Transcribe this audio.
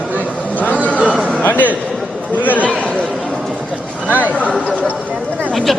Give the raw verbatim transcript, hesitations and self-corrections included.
అండి. కొంచెం.